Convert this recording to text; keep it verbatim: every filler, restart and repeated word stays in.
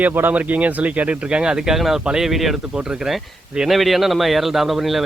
போடாமல் இருக்கீங்கன்னு சொல்லி கேட்டுட்டு இருக்காங்க. அதுக்காக நான் ஒரு பழைய வீடியோ எடுத்து போட்டிருக்கிறேன். இது என்ன வீடியோனா, நம்ம ஏரல் தாமிரபரணியில்.